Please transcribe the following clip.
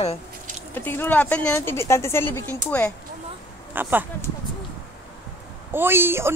Petik dulu apelnya, nanti Tante Seli bikin kue. Apa? Oh iya.